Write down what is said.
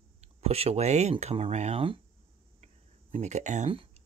Push away and come around. We make an N.